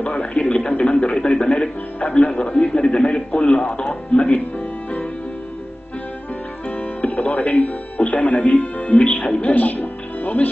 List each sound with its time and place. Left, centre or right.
0.0 s a sound: left
1.3 s music: left
6.7 s music: left
9.3 s speech: left